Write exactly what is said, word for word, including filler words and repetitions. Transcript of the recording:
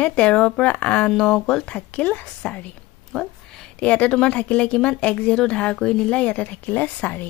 তেৰৰ পৰা ন গ'ল, থাকিল চাৰি। হ'ল। ইয়াতে তোমাৰ থাকিলে কিমান? এক যিহেতু ধাৰ কৰি নিলা, ইয়াতে থাকিলে চাৰি।